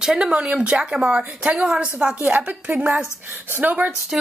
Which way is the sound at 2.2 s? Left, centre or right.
Right.